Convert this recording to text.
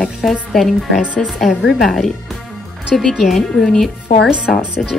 Breakfast that impresses everybody. To begin, we'll need 4 sausages.